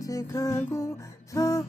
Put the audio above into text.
간직하고서.